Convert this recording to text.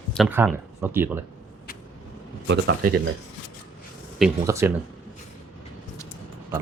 ด้านข้างเนี่ยเรากรีดมาเลย เราจะตัดให้เห็นเลย ติ่งหูสักเซนหนึ่ง